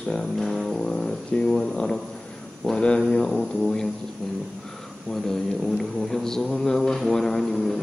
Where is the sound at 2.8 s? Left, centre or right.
Centre.